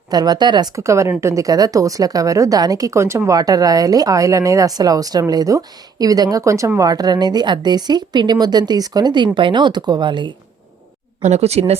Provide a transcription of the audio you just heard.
తర్వాత rusk cover ఉంటుంది కదా, తోసుల కవరు, దానికి కొంచెం వాటర్ రాయాలి. ఆయిల్ అనేది అస్సలు అవసరం లేదు. ఈ విధంగా కొంచెం వాటర్ అనేది అద్దేసి పిండి ముద్దను తీసుకొని దీనిపైన ఒత్తుకోవాలి. మనకు చిన్న